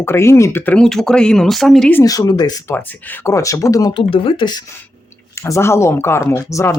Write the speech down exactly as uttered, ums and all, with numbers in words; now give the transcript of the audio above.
Україні, підтримують в Україну. Ну, самі різні, що у людей ситуації. Коротше, будемо тут дивитись загалом карму зрадника.